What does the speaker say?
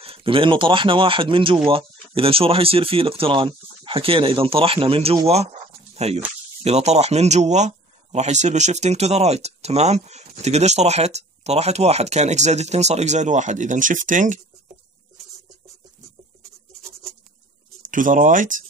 بما انه طرحنا واحد من جوا، إذا شو راح يصير فيه الاقتران؟ حكينا إذا طرحنا من جوا، هيو إذا طرح من جوا راح يصير له shifting to the right، تمام؟ انت قديش طرحت؟ طرحت واحد، كان x زائد 2 صار x زائد 1، إذا shifting to the right.